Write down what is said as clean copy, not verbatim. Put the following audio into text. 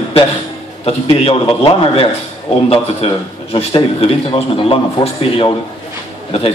Pech dat die periode wat langer werd, omdat het zo'n stevige winter was met een lange vorstperiode. En dat heeft